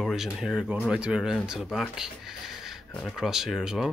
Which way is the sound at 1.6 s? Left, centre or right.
Centre.